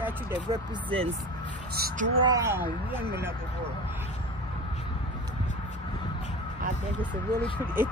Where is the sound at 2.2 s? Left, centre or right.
Centre.